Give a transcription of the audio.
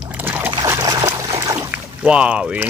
Wow, ini.